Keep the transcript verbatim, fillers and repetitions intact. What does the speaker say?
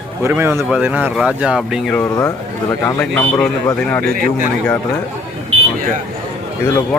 உரிமை வந்து பார்த்தீங்கன்னா ராஜா அப்படிங்கிறவர் தான். இதில் கான்டாக்ட் நம்பர் வந்து பார்த்தீங்கன்னா அப்படியே ஜூம் பண்ணி காட்டுறேன். ஓகே, இதில் போனால்.